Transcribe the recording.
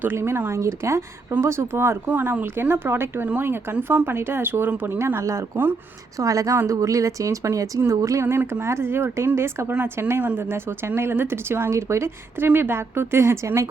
நான் வாங்கியிருக்கேன். ரொம்ப சூப்பராக இருக்கும். ஆனால் உங்களுக்கு என்ன ப்ராடக்ட் வேணுமோ நீங்கள் கன்ஃபார்ம் பண்ணிவிட்டு ஷோரூம் போனீங்கன்னா நல்லாயிருக்கும். ஸோ அழகாக வந்து உருளியில் சேஞ்ச் பண்ணியாச்சு. இந்த உருளி வந்து எனக்கு மேரேஜே ஒரு 10 டேஸ்க்கு அப்புறம் நான் சென்னை வந்திருந்தேன். ஸோ சென்னையிலேருந்து திருச்சி வாங்கிட்டு போயிட்டு திரும்பி பேக் டு சென்னை.